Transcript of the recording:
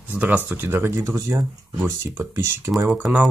Здравствуйте, дорогие друзья, гости и подписчики моего канала.